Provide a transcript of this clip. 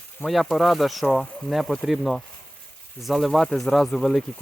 Моя порада, що не потрібно заливати зразу великі.